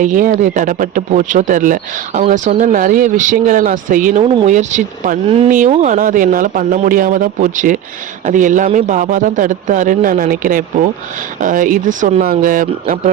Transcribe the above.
ஏன் அது தடைப்பட்டு போச்சோ தெரில. அவங்க சொன்ன நிறைய விஷயங்களை நான் செய்யணும்னு முயற்சி பண்ணியும் ஆனால் அது என்னால் பண்ண முடியாமல் தான் போச்சு. அது எல்லாமே பாபா தான் தடுத்தாருன்னு நான் நினைக்கிறேன். இப்போது இது சொன்னாங்க. அப்புறம்.